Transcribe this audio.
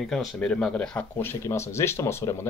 に関してメルマガで発行していきますので、ぜひともそれもね、